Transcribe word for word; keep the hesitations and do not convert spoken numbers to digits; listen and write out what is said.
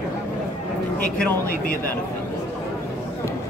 It can only be a benefit.